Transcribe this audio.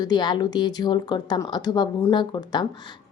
যদি আলু দিয়ে ঝোল করতাম অথবা ভুনা করতাম।